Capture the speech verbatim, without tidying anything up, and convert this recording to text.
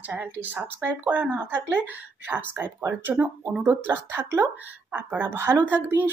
চ্যানেলটি সাবস্ক্রাইব করা না থাকলে সাবস্ক্রাইব করার জন্য অনুরোধ থাকলো। আপনারা ভালো থাকবেন।